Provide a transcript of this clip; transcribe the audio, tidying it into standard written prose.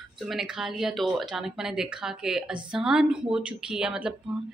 तो मैंने खा लिया। तो अचानक मैंने देखा कि अज़ान हो चुकी है, मतलब।